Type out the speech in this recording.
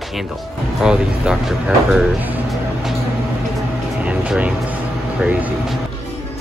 Handle. All these Dr. Peppers, canned drinks, crazy.